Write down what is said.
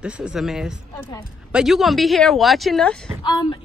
This is a mess. Okay. But you going to be here watching us?